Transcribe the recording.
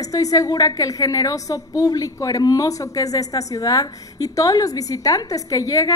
Estoy segura que el generoso público hermoso que es de esta ciudad y todos los visitantes que llegan.